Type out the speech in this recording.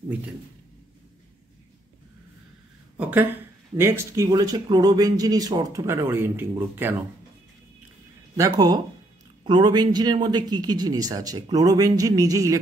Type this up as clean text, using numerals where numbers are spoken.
Methane. ওকে, next কি বলেছে? Chlorobenzene is orthopara orienting group. কেন? দেখো, ক্লোরোবেনজিনের মধ্যে কি কি জিনিস আছে। ক্লোরোবেনজিন নিজে।